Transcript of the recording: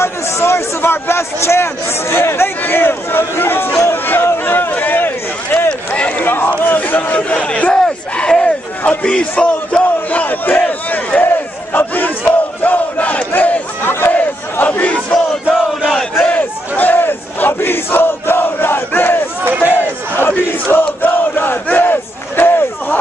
The source of our best chance. Thank you. This is a peaceful donut. This is a peaceful donut. This is a peaceful donut. This is a peaceful donut. This is a peaceful donut. This is.